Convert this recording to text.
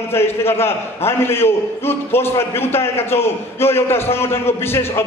यसले गर्दा हामीले यो युथ फोर्सलाई बिउताएका छौँ। यो एउटा सङ्गठनको विशेष।